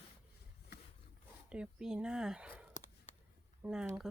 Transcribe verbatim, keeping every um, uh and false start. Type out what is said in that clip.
เดี๋ยวปีหน้า นางก็